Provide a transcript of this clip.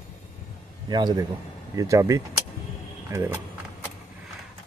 यहाँ से देखो ये चाबी, ये देखो।